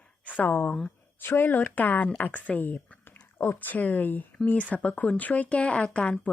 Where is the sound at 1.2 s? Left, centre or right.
Left.